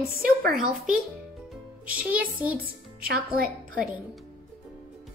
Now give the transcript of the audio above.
Super healthy chia seeds chocolate pudding.